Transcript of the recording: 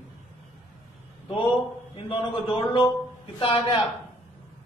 2, इन दोनों को जोड़ लो, कितना आ गया?